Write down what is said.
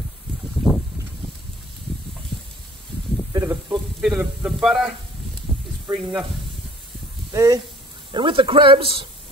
Bit of the butter is bringing up there. And with the crabs,